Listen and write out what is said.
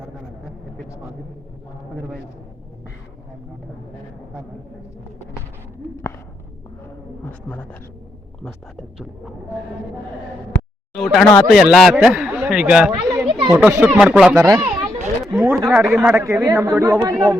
If it's possible, otherwise I am not. ಮಸ್ತ್ ಮಾಡತ್ತಾರ, ಮಸ್ತ್ ಆತು ಆ್ಯಕ್ಚುಲಿ. ಊಟನೂ ಆತು, ಎಲ್ಲ ಆತ. ಈಗ ಫೋಟೋ ಶೂಟ್ ಮಾಡ್ಕೊಳತ್ತಾರ. 3 ದಿನ ಅಡುಗೆ ಮಾಡಕ್ಕೇವಿ. ನಮ್ಮ ಜೋಡಿ ಒಬ್ಬ.